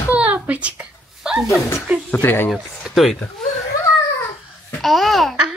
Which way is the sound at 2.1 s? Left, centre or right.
Left.